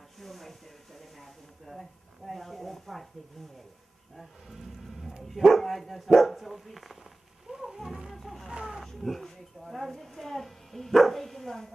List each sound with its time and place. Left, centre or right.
0.2 s a sound: centre
4.2 s speech: centre
7.4 s wild animals: centre
8.5 s speech: right
8.8 s speech: centre